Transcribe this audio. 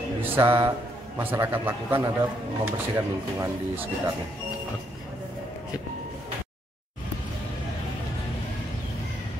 Bisa masyarakat lakukan adalah membersihkan lingkungan di sekitarnya.